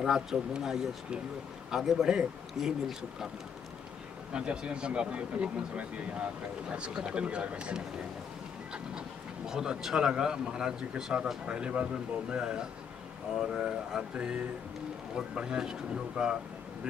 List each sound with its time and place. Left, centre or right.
0.0 s speech: centre
4.3 s speech: right
9.5 s speech: centre